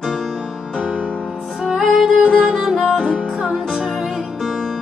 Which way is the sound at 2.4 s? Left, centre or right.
Right.